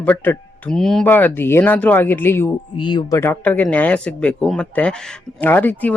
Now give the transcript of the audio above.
But ತುಂಬ ಅದು ಏನಾದರೂ ಆಗಿರಲಿ, ಈ ಒಬ್ಬ ಡಾಕ್ಟರ್ಗೆ ನ್ಯಾಯ ಸಿಗಬೇಕು. ಮತ್ತು ಆ ರೀತಿ.